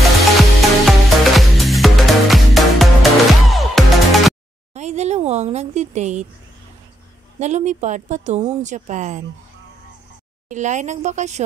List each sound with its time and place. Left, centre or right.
0.4 s music: centre
4.7 s a sound: right
7.3 s a woman's voice: right
10.5 s a woman's voice: right